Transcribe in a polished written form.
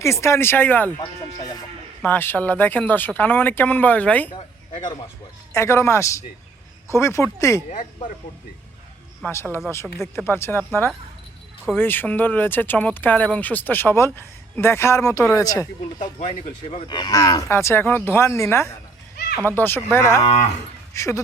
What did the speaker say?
পাকিস্তানি শাহিওয়াল। পাকিস্তান সাইয়াল বকনা। মাশাআল্লাহ, দেখেন দর্শক, আনুমানিক কেমন বয়স ভাই? এটা 11 মাস বয়স। 11 মাস। জি। খুবই ফুর্তি। একবারে ফুর্তি। মাশাআল্লাহ, দর্শক দেখতে পাচ্ছেন আপনারা, খুবই সুন্দর রয়েছে, চমৎকার এবং সুস্থ সবল, দেখার মতো রয়েছে। কি বলবো, তাও ধোয়াইনি করলে সেভাবে। আচ্ছা, এখনো ধোয়াননি না? আমার দর্শক ভাইরা শুধু।